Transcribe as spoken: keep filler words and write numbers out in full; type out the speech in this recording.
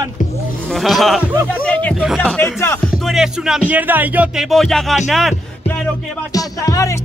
Cállate que estoy acecha. Tú eres una mierda y yo te voy a ganar. Claro que vas a estar.